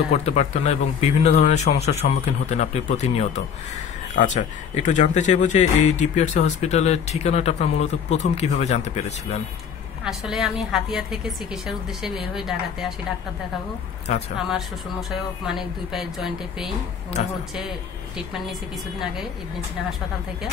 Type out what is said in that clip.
করতে পারতেন না এবং বিভিন্ন ধরনের সমস্যার সম্মুখীন হতেন আপনি প্রতিনিয়ত। আচ্ছা, একটু জানতে চাইবো যে এই ডিপিআরসি হসপিটালের ঠিকানাটা আপনার মূলত প্রথম কিভাবে জানতে পেরেছিলেন? আসলে আমি হাতিয়া থেকে চিকিৎসার উদ্দেশ্যে বের হয়ে ঢাকাতে আসি, ডাক্তার দেখাবো। আচ্ছা। আমার শ্বশুরমশাইও মানে দুই পায়ের জয়েন্টে পেইন, উনি হচ্ছে ট্রিটমেন্ট নিয়েছে কিছুদিন আগে ইবনে সিনা হাসপাতাল থেকে।